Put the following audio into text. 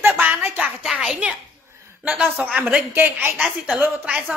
ទៅបានហើយចាស់កាចាស់ឯងនេះនៅដល់ស្រុកអាមេរិកគេឯងដែរស៊ីតលុយត្រែសោះ។